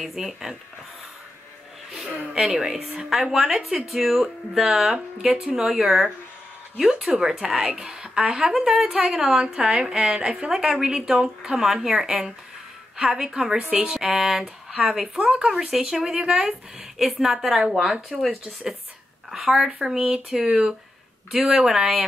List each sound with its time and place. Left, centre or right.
0.0 s speech: centre
2.4 s a woman's voice: centre
19.3 s a woman's voice: centre
21.4 s a woman's voice: right